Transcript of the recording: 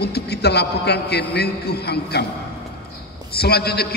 Untuk kita laporkan ke Menkumham. Selanjutnya.